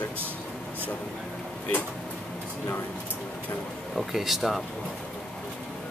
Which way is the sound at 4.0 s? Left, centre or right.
Centre.